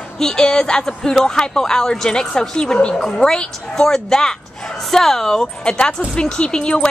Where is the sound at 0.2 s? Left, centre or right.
Centre.